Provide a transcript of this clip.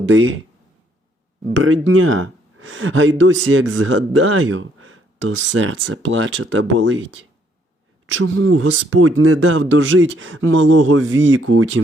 Бредня, а й досі як згадаю, то серце плаче та болить. Чому Господь не дав дожить малого віку у тім?